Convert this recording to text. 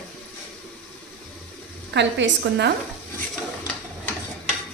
కలిపేసుకుందాం.